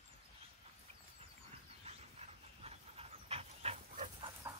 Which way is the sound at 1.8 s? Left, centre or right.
Right.